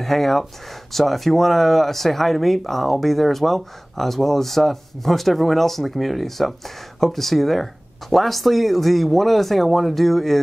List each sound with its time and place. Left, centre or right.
0.0 s speech: centre